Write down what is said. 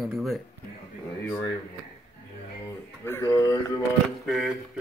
Gonna be lit. You already.